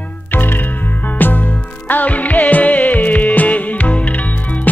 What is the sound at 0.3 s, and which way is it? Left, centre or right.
Music, left.